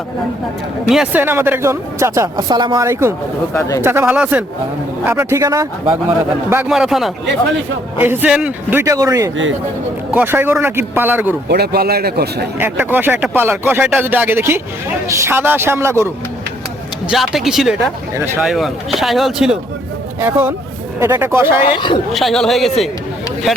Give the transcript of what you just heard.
নিয়ে আসছেন আমাদের একজন চাচা। আসসালামু আলাইকুম চাচা, ভালো আছেন? আপনার ঠিকানা? বাগমারা থানা। বাগমারা থানা। এসেছেন দুইটা গরু নিয়ে, কষাই গরু নাকি পালার গরু? ওটা পালা, এটা কষাই। একটা কষাই একটা পালার। কষাইটা যদি আগে দেখি, সাদা শ্যামলা গরু, জাতে কি ছিল এটা? এটা সাইওয়াল। শাহিওয়াল ছিল। এখন এটা একটা কষাই শাহিওয়াল হয়ে গেছে।